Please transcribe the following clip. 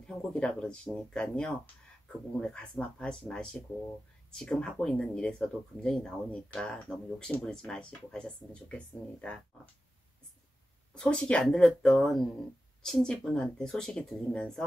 형국이라 그러시니까요. 그 부분에 가슴 아파하지 마시고 지금 하고 있는 일에서도 금전이 나오니까 너무 욕심 부리지 마시고 가셨으면 좋겠습니다. 소식이 안 들렸던 친지분한테 소식이 들리면서.